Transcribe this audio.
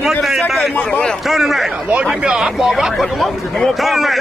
One thing about it, Tony Wright. Lord, give me a, I fuck him up. Tony Wright.